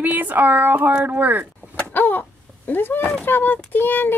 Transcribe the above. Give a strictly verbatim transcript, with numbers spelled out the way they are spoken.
Babies are a hard work. Oh, this one has trouble standing.